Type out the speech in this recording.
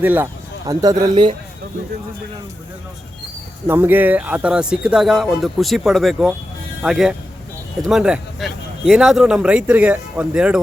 ಇಲ್ಲ ಅಂಥದ್ರಲ್ಲಿ ನಮಗೆ ಆ ಥರ ಸಿಕ್ಕಿದಾಗ ಒಂದು ಖುಷಿ ಪಡಬೇಕು. ಹಾಗೆ ಯಜಮಾನ್ರೆ, ಏನಾದರೂ ನಮ್ಮ ರೈತರಿಗೆ ಒಂದೆರಡು.